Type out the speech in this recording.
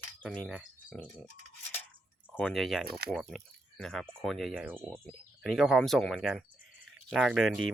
ต้นนี้นะนี่ โคนใหญ่ๆอวบๆนี่นะครับ โคนใหญ่ๆอวบๆนี่ อันนี้ก็พร้อมส่งเหมือนกัน รากเดินดี